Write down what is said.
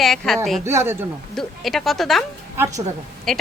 এক হাতে, দুই হাতের জন্য। এটা কত দাম? 800 টাকা। এটা।